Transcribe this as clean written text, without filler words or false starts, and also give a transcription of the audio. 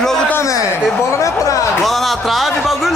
Jogo também. Tem bola na trave. Bola na trave, bagulho.